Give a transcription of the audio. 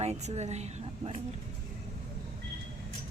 माहीत सुद्धा नाही. हा, बरोबर.